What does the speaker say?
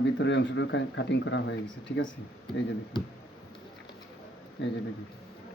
ভিতরের অংশটা কাটিং করা হয়ে গেছে, ঠিক আছে। এই যে দেখুন, এই যে দেখুন।